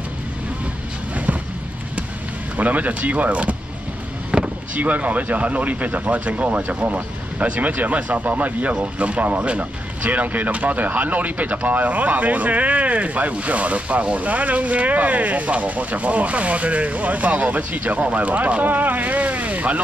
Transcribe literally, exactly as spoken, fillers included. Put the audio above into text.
有人欲食鸡块无？鸡块敢有欲食？含肉你八十块，煎看觅，食看觅。来想欲食，莫三百，莫二百五，两百嘛免啦。一个人摕两百块，含肉你八十趴哦，百五落，一百五就好了，百五落。百五块，百五块，食看觅。百五欲试食看觅无？百五。含肉。